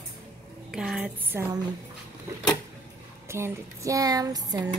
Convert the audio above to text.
Got some candied yams and